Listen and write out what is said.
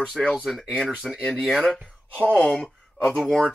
Sales in Anderson, Indiana, home of the warranty.